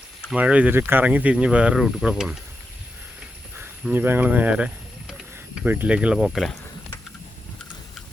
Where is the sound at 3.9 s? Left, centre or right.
Right.